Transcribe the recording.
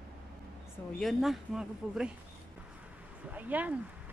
So, yun na mga kapobre. So, ayan.